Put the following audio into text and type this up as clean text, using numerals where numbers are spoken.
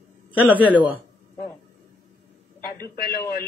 Ṣé àlàáfíà lẹ wà? A dúpẹ́ lọ́wọ́.